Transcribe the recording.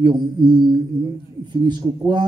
Io finisco qua.